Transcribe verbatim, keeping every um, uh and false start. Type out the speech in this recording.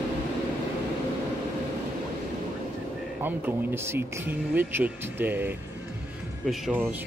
I'm going to see King Richard today, which stars.